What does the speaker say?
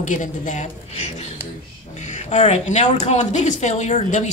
Get into that. All right, and now we're calling the biggest failure in